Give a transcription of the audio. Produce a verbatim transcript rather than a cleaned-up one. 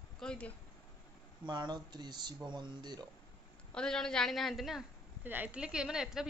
କହିଦିଅ। ମାଣତ୍ରୀ ଶିବ ମନ୍ଦିର। ଅଧେ ଜଣେ ଜାଣିନାହାନ୍ତି ନା, ସେ ଯାଇଥିଲେ କି ମାନେ ଏତେଟା।